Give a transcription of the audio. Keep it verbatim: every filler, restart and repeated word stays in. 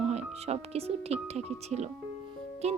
হয়, সব কিছু ঠিকঠাকই ছিল। কিন্তু।